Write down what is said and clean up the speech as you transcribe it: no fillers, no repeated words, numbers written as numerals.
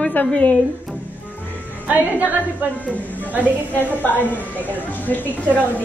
Sabihin. Ayaw niya kasi pansin. Nakadikit nga sa paa niya. Teka lang. May picture ako.